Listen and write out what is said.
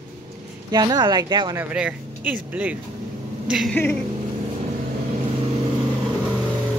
Y'all know I like that one over there. He's blue.